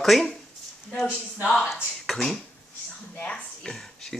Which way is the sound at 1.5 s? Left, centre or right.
Centre.